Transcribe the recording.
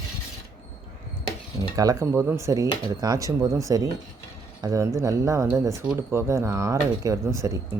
நீங்கள் கலக்கும் போதும் சரி, அது காய்ச்சும் போதும் சரி, அதை வந்து நல்லா வந்து அந்த சூடு போக நான் ஆற வைக்கிறதும் சரி.